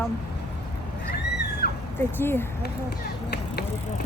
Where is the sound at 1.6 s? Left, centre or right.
Left.